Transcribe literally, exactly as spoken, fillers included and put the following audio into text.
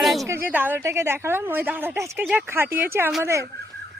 আজকে যে দাদাটাকে দেখালাম, ওই দাদাটা আজকে যা খাটিয়েছে আমাদের।